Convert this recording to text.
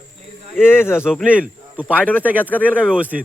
ए स्वप्नील, तू पाय ठेवलंस त्या गॅस का येईल का व्यवस्थित?